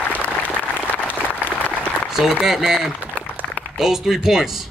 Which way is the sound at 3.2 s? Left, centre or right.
Left.